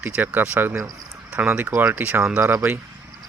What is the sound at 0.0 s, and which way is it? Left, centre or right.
Speech, right.